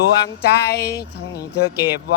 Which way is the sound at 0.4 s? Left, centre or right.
Left.